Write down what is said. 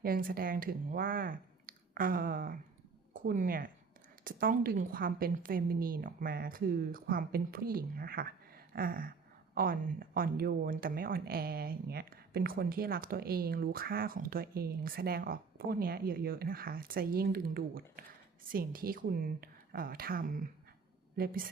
ยังแสดงถึงว่า คุณเนี่ย จะต้องดึงความเป็น feminine ออกมา คือความเป็นผู้หญิงอะค่ะ อ่อนโยนแต่ไม่อ่อนแออย่างเงี้ย เป็นคนที่รักตัวเอง รู้ค่าของตัวเอง แสดงออกพวกนี้เยอะๆนะคะ จะยิ่งดึงดูด สิ่งที่คุณ ทำ